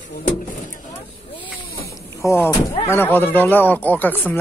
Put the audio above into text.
Xo'p, mana qadrdonlar, orqa qismlar.